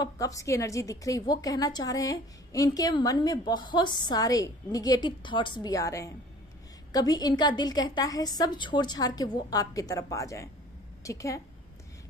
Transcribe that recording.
Of cups की energy दिख रही, वो कहना चाह रहे हैं इनके मन में बहुत सारे निगेटिव थॉट्स भी आ रहे हैं। कभी इनका दिल कहता है सब छोड़ छाड़ के वो आपकी तरफ आ जाएं, ठीक है।